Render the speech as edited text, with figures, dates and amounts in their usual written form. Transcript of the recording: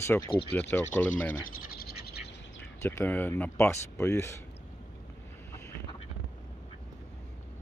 Se okupljate okoli mene. Ćete na pas pojist.